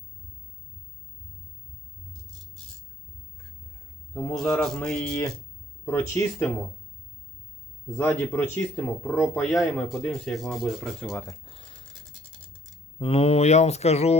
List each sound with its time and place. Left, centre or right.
4.1 s a man's voice: centre
7.9 s speech: centre
11.4 s scratch: left
13.0 s speech: left